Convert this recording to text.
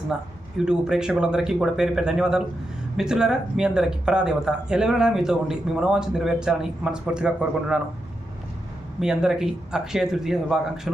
YouTube ప్రేక్షకులందరికీ కూడా పేరు పేరు ధన్యవాదాలు. మిత్రులారా, మీ అందరికీ పరాదేవత ఎల్లవెల్లలా మీతో ఉండి మీ మనోవాంఛ నెరవేర్చాలని మనస్ఫూర్తిగా కోరుకుంటున్నాను. మీ అందరికీ అక్షయ తృతీయ శుభాకాంక్షలు.